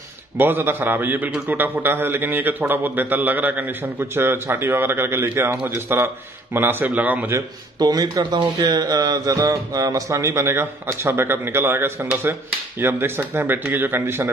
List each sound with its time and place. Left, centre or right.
0.4 s a man's voice: right
7.8 s speech: right
8.5 s music: right
9.5 s a man's voice: right